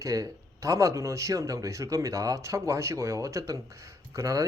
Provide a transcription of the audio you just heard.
이렇게 담아두는 시험장도 있을 겁니다. 참고하시고요. 어쨌든 그나마.